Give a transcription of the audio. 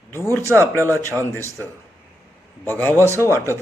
दूरचं आपल्याला छान दिसतं, बघावंसं वाटत.